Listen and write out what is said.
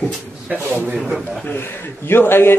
Yox, əgər.